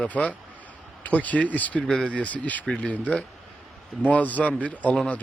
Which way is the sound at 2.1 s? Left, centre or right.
Left.